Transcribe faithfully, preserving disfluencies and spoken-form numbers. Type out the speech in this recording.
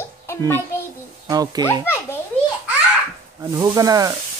And my baby. Okay. Where's my baby? Ah! And who gonna?